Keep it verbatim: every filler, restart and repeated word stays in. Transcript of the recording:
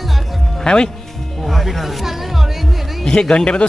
है भाई। एक घंटे में तो।